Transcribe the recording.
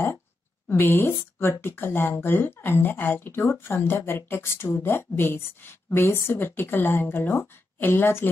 Base, vertical angle and altitude from the vertex to the base. Base vertical ஆங்கிளும் எல்லாத்துலேயும்.